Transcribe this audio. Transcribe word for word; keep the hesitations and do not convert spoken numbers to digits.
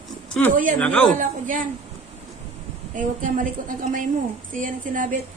Hmm, Oo yan, lakaw. maniwala ko dyan. Eh, huwag kang malikot ang kamay mo. Kasi yan ang sinabi.